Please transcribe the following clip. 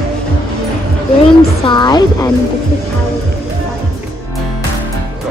We're inside and this is how it looks like.